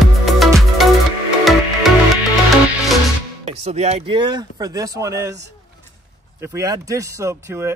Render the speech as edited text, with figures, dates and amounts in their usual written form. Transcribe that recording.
So the idea for this one is if we add dish soap to it,